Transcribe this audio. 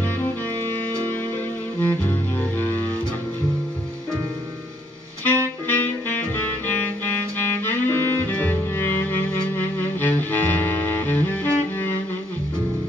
(no speech)